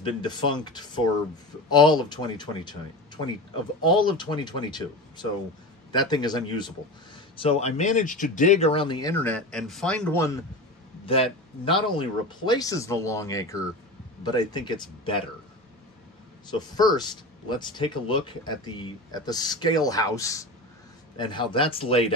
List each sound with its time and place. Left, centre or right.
0.0 s a man's voice: centre
16.4 s speech: centre